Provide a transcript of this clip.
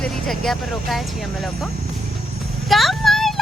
બધી જગ્યા પર રોકાયા છીએ અમે લોકો. Come.